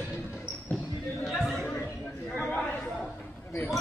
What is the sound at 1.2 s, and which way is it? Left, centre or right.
Chatter, centre.